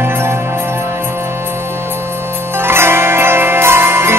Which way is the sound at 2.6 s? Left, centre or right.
Right.